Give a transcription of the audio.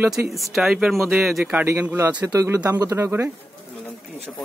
হচ্ছে স্টাইপের মধ্যে যে কার্ডিগানগুলো আছে, তো এগুলোর দাম কত টাকা করে?